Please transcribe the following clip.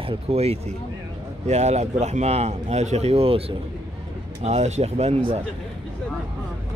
الكويتي، يا هلا عبد الرحمن، هذا الشيخ يوسف، هذا الشيخ بندر.